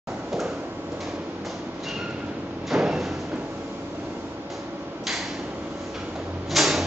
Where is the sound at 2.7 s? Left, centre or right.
Centre.